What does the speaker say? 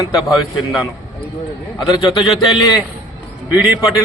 ಅಂತ ಭಾವಿಸ್ತೀನಿ ನಾನು. ಅದರ ಜೊತೆ ಜೊತೆಯಲ್ಲಿ BD Patil.